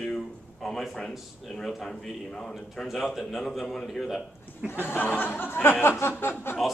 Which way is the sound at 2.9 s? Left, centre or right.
Centre.